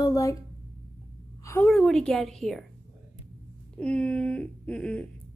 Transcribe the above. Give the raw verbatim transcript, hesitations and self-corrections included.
Like, how would I get here? Mm, mm-mm.